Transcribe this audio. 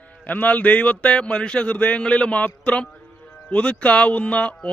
എന്നാൽ ദൈവത്തെ മനുഷ്യ ഹൃദയങ്ങളിൽ മാത്രം ഒതുക്കാവുന്ന.